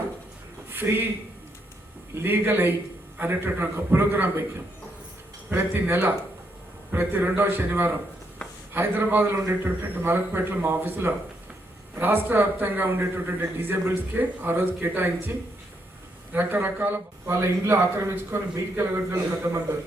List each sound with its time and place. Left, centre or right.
0.7 s a man's voice: right
2.2 s a man's voice: right
5.5 s a man's voice: right
17.3 s a man's voice: right